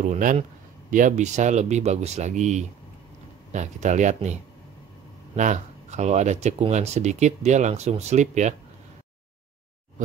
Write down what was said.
Turunan dia bisa lebih bagus lagi. Nah, kita lihat nih. Nah, kalau ada cekungan sedikit dia langsung slip ya.